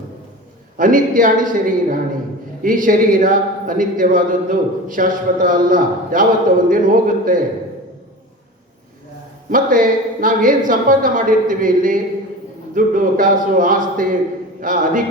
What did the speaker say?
ಅನಿತ್ಯಾಣಿ ಶರೀರಾಣಿ, ಈ ಶರೀರ ಅನಿತ್ಯವಾದದ್ದು, ಶಾಶ್ವತ ಅಲ್ಲ, ಯಾವತ್ತೋ ಒಂದಿನ ಹೋಗುತ್ತೆ. ಮತ್ತೆ ನಾವೇನು ಸಂಪಾದನೆ ಮಾಡಿರ್ತೀವಿ ಇಲ್ಲಿ, ದುಡ್ಡು, ಕಾಸು, ಆಸ್ತಿ, ಅಧಿಕಾರ.